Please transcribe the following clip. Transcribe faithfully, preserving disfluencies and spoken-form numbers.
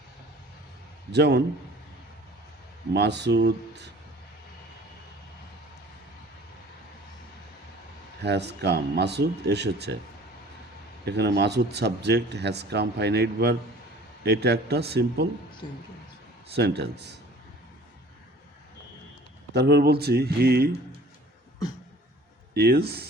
যেমন Masud has come, Masud এসেছে। এখানে Masud subject, has come finite verb, এটা একটা সিম্পল সেন্টেন্স। তারপর বলছি he is.